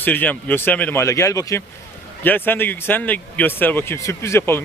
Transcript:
Göstereceğim. Göstermedim hala. Gel bakayım. Gel sen de göster bakayım. Sürpriz yapalım.